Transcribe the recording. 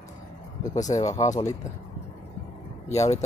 Después se bajaba solita. Y ahorita.